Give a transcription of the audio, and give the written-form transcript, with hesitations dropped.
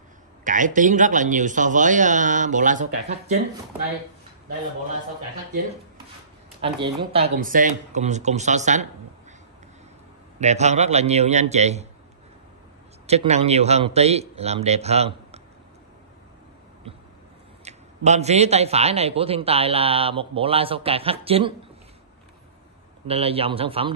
Cải tiến rất là nhiều so với bộ line sound card H9. Đây là bộ line sound card H9. Anh chị chúng ta cùng xem, cùng so sánh. Đẹp hơn rất là nhiều nha anh chị. Chức năng nhiều hơn tí, làm đẹp hơn. Bên phía tay phải này của Thiên Tài là một bộ line sound card H9. Đây là dòng sản phẩm.